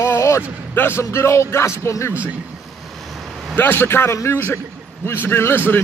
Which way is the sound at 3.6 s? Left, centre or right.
Left.